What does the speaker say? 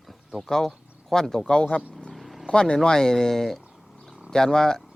ตัวเก่าค้อนตัวเก่าครับ ค้อนน้อยๆนี่ อาจารย์ว่า